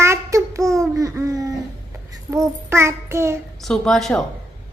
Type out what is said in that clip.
സുഭാഷോ?